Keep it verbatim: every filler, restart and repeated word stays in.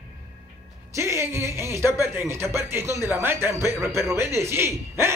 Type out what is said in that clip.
Sí, en, en esta parte, en esta parte es donde la matan, perro, perro verde, sí. ¿Eh?